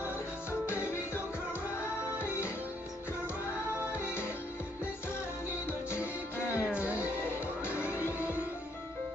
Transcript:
So baby, don't cry, cry. 내 사랑이 널 지킬 테니.